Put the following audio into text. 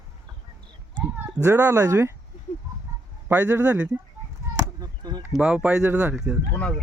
जड आलाय जुय, पाय जड झाले ते बाबा, पाय जड झाले ते.